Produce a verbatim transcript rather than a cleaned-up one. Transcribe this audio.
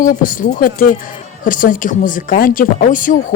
Було послухати херсонських музикантів, а ось.